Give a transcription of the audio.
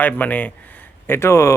Mani eto.